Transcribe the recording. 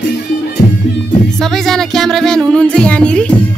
सबैजना क्यामेराम्यान हुनुहुन्छ यहाँनिर।